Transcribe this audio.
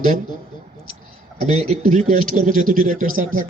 আমি একটু রিকোয়েস্ট করবো, যেহেতু ডিরেক্টর স্যার।